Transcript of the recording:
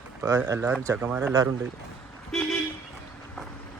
ഇപ്പോൾ എല്ലാവരും ചെക്കന്മാരെല്ലാവരും ഉണ്ട്.